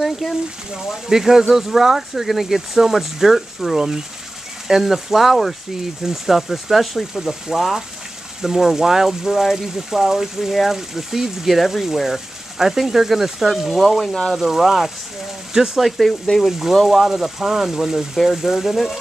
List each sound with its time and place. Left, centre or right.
0.0 s speech: centre
14.4 s speech: centre
16.0 s speech: centre
16.4 s speech: centre